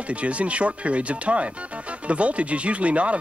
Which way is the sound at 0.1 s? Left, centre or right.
Right.